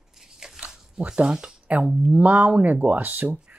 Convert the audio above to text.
Portanto, é um mau negócio.